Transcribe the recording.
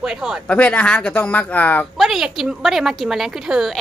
กล้วยทอด ประเภทอาหารก็ต้องมัก บ่ได้อยากกินบ่ได้มากินแมลงคือเธอ